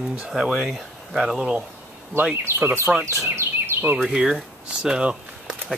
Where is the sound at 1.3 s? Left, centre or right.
Centre.